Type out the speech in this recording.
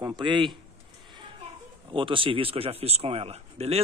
Comprei, outro serviço que eu já fiz com ela, beleza?